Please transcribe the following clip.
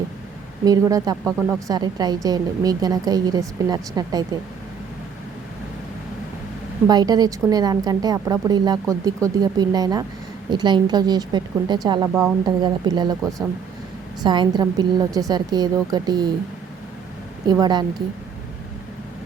మీరు కూడా తప్పకుండా ఒకసారి ట్రై చేయండి మీకు గనక ఈ రెసిపీ నచ్చినట్టయితే. బయట తెచ్చుకునే దానికంటే అప్పుడప్పుడు ఇలా కొద్ది కొద్దిగా పిండి అయినా ఇట్లా ఇంట్లో చేసి పెట్టుకుంటే చాలా బాగుంటుంది కదా పిల్లల కోసం. సాయంత్రం పిల్లలు వచ్చేసరికి ఏదో ఒకటి ఇవ్వడానికి.